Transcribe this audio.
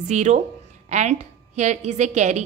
0 and here is a carry.